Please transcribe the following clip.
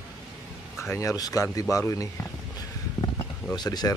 Kayaknya harus ganti baru ini. Nggak usah di.